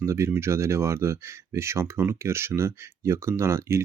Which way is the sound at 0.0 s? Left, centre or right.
Right.